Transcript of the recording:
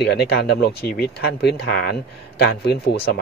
เหลือในการดำรงชีวิตขั้นพื้นฐาน การฟื้นฟูสมรรถ